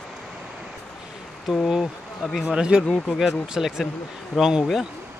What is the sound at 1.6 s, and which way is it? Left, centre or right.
Speech, centre.